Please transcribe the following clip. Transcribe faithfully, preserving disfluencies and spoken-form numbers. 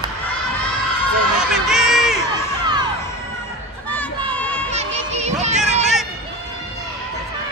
Come on, Mickey! Come get it, Nick!